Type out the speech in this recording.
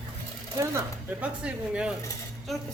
태연아, 여기 박스에 보면 저렇게.